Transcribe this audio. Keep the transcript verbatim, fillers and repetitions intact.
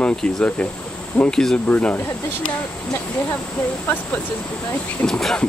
Monkeys, okay. Monkeys of Brunei. They have national, they have their passports as Brunei.